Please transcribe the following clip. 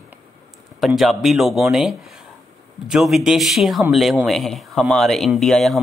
पंजाबी लोगों ने जो विदेशी हमले हुए हैं हमारे इंडिया या।